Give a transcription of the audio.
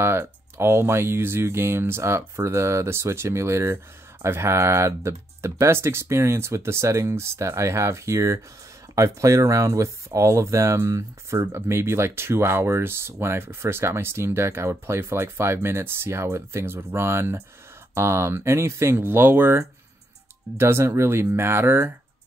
All my Yuzu games up for the Switch emulator. I've had the best experience with the settings that I have here. I've played around with all of them for maybe like 2 hours. When I first got my Steam Deck, I would play for like 5 minutes, see how things would run. Anything lower doesn't really matter.